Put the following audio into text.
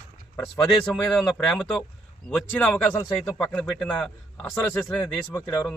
మరి స్వదేశం మీద ఉన్న ప్రేమతో వచ్చిన అవకాశాలు సైతం పక్కన పెట్టిన అసలు సిసలైన దేశభక్తుడు ఎవరు?